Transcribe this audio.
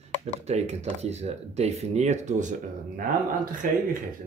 Dat betekent dat je ze definieert door ze een naam aan te geven. Je geeft een